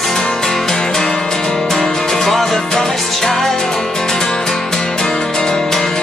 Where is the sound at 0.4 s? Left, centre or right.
Centre.